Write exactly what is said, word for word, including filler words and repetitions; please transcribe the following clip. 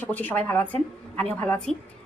করছি সবাই ভালো আছেন, আমিও ভালো আছি।